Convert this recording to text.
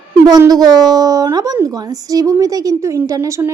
বন্ধুগণ, শ্রীভূমিতে কিন্তু ইন্টারন্যাশনাল।